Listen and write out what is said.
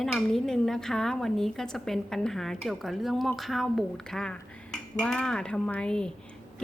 นะนำนิดนึงนะคะ วันนี้ก็จะเป็นปัญหาเกี่ยวกับเรื่องหม้อข้าวบูดค่ะ ว่าทำไม